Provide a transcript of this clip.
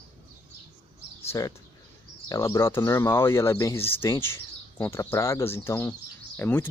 Certo? Ela brota normal e ela é bem resistente contra pragas, então é muito